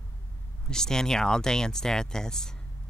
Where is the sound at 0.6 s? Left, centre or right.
Centre.